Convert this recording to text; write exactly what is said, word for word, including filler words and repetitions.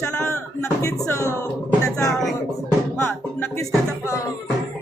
त्याला नक्कीच अ, त्याचा हां नक्कीच त्याचा अ,